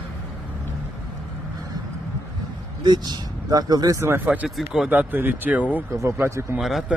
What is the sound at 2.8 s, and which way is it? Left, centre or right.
Speech, right.